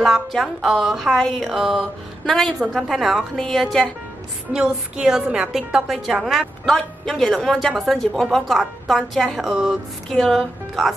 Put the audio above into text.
ឡប់ចឹងហើយហ្នឹងហើយខ្ញុំសង្ឃឹមថាអ្នកនរគ្នាចេះ new skill សម្រាប់ TikTok អីចឹងណា។ដូចខ្ញុំនិយាយលើកមុនចឹងបើសិនជាបងប្អូនក៏អត់ទាន់ចេះ skill ក៏អត់។